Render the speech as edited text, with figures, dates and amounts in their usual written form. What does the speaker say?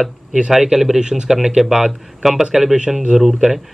ये सारे कैलिब्रेशंस करने के बाद कंपास कैलिब्रेशन ज़रूर करें।